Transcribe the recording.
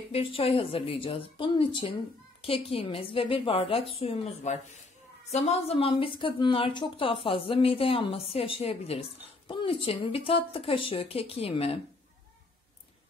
Bir çay hazırlayacağız. Bunun için kekiğimiz ve bir bardak suyumuz var. Zaman zaman biz kadınlar çok daha fazla mide yanması yaşayabiliriz. Bunun için bir tatlı kaşığı kekiğimi,